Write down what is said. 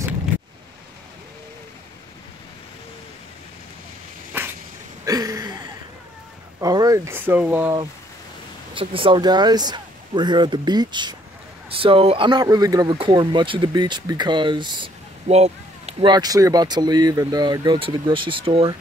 Alright, so check this out, guys. We're here at the beach. So I'm not really gonna record much of the beach because, well, we're actually about to leave and go to the grocery store.